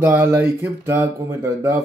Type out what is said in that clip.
დაალაიქებთ, დააკომენტარებთ და.